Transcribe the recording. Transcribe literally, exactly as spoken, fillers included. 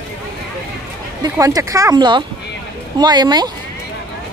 พี่ขวัญจะข้ามเหรอ ไหวไหม?